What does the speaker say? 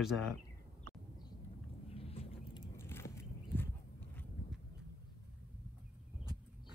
There's that.